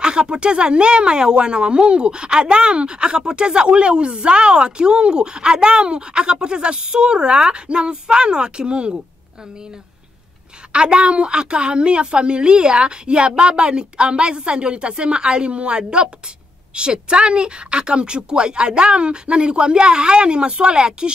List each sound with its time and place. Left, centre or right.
0.0 s speech: right
10.7 s speech: right